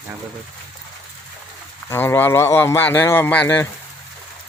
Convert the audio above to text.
ย่างไปเบิ่ง เอา รอ รอ อ้อมบ้านนะ อ้อมบ้านนะ